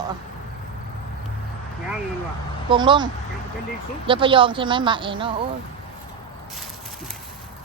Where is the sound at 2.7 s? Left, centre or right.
Centre.